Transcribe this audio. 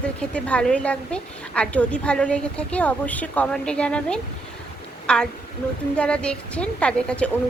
খেতে ভালোই লাগবে। আর যদি ভালো লেগে থাকে অবশ্যই কমেন্টে জানাবেন। আর নতুন যারা দেখছেন তাদের কাছে অনুরোধ।